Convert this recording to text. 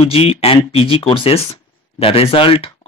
UG and PG courses. The result.